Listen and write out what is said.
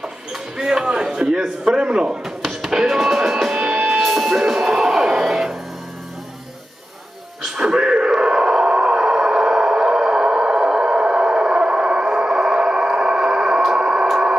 Je spremno!